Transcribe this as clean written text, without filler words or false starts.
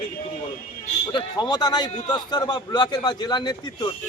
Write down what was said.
বলুন? ওদের ক্ষমতা নাই বুথস্তর বা ব্লকের বা জেলার নেতৃত্ব।